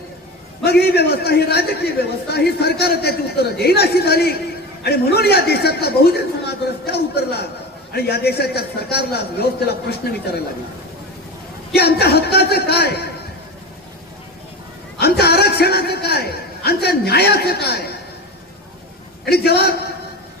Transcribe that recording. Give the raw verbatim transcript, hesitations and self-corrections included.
मग ही व्यवस्था, ही राजकीय व्यवस्था, ही सरकार त्याची उत्तरं देईनाशी झाली आणि म्हणून या देशातला बहुजन समाज रस्त्यावर उतरला आणि या देशाच्या सरकारला, व्यवस्थेला प्रश्न विचारायला लागला की आमच्या हक्काचं काय, आमच्या आरक्षणाचं काय, आमच्या न्यायाचं काय? आणि जेव्हा